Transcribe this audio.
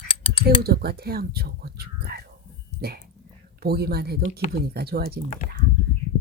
새우젓과 태양초 고춧가루. 네, 보기만 해도 기분이가 좋아집니다.